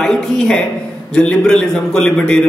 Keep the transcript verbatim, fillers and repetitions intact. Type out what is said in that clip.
Right ही है जो liberalism को लिबर्टेरियन।